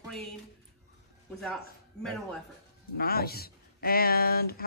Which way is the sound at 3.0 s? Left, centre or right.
Left.